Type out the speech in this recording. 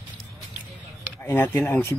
Kain natin ang